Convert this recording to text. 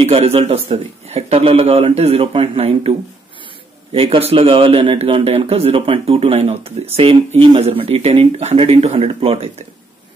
మీకు ఆ రిజల్ట్ వస్తుంది. హెక్టార్లలో కావాలంటే 0.92, ఏకర్స్లో కావాలి అన్నట్టుగా అంటే కనుక 0.229 అవుతుంది. సేమ్ ఈ మెజర్మెంట్ ఈ 10 into 100 into 100 plot అయితే.